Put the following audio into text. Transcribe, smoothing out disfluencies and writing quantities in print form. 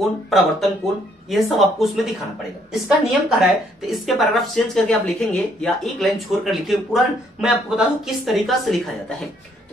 कोण, परावर्तन कोण, यह सब आपको उसमें दिखाना पड़ेगा। इसका नियम कह रहा है तो इसके पैराग्राफ चेंज करके आप लिखेंगे या एक लाइन छोड़कर लिखेंगे, पूरा मैं आपको बता दूं किस तरीका से लिखा जाता है। तो